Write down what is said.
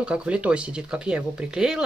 Как влитой сидит, как я его приклеила.